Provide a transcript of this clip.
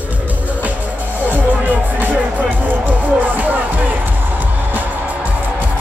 Con gli occhi sempre tutto.